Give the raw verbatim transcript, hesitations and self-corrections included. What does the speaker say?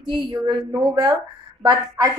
You will know well, but I.